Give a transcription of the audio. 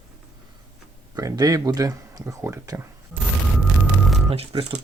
По ідеї, буде виходити. Значить, приступаємо.